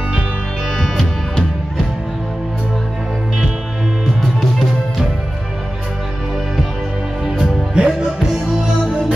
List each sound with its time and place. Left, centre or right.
0.7 s music: centre
4.0 s music: centre
7.2 s music: centre